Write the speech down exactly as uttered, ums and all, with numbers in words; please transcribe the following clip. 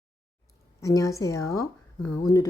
안녕하세요. 어, 오늘은